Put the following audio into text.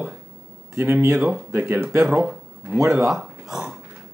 Tiene miedo de que el perro muerda.